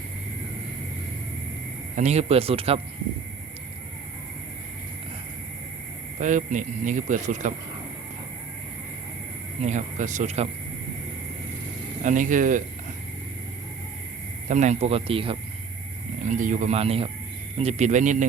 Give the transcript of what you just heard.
อันนี้คือเปิดสุดครับ ปึ๊บนี่คือเปิดสุดครับ นี่ครับเปิดสุดครับ อันนี้คือ ตำแหน่งปกติครับ มันจะอยู่ประมาณนี้ครับ มันจะปิดไว้นิดนึง